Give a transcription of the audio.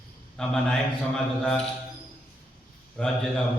ನಮ್ಮ ನಾಯಕ ಸಮಾಜದ ರಾಜ್ಯದ.